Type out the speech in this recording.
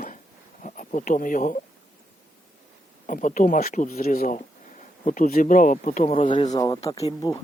А потім аж тут зрізав. Отут зібрав, а потім розрізав. А так і був.